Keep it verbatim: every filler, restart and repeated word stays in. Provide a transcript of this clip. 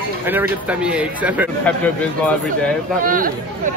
I never get stomach aches ever. Pepto-Bismol every day. It's not me.